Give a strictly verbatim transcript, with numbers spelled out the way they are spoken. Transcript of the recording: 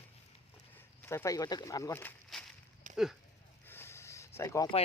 ใส่ไฟก่อนจักอันก่อน อื้อ ใส่กองไฟ